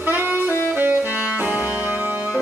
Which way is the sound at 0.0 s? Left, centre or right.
Right.